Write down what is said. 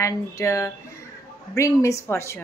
And bring misfortune.